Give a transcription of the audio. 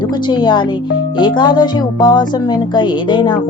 ఎందుకు చేయాలి? ఏకాదశి ఉపవాసం వెనుక ఏదైనా